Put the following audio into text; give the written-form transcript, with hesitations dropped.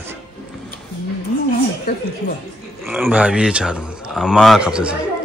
བ་བི་ཆ་དང་ཨ་མ་ཁབ་སེ་སེ།